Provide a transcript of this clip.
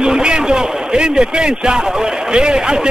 Durmiendo en defensa, hace.